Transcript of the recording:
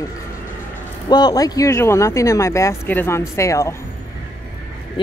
Well, like usual, nothing in my basket is on sale.